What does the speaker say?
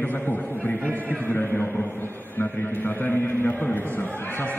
Казаков, Приволжский федеральный округ. На третьем татами готовится.